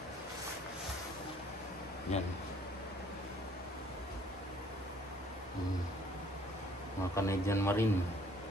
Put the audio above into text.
Yan. Mga Canadian Marine.